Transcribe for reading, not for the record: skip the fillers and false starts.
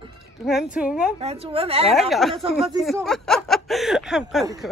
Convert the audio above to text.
هانتوما. هانتوما معانا حنا. حمقى.